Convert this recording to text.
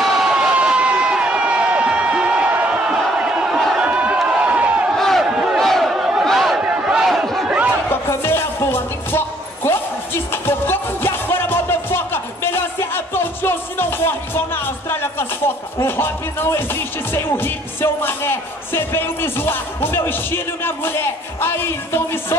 Com a câmera boa, tem foco, desfocou. E agora motherfucker, melhor ser aplaudir ou se não morre, igual na Austrália com as focas. O hop não existe sem o hip, seu mané. Cê veio me zoar, o meu estilo e minha mulher. Aí, então me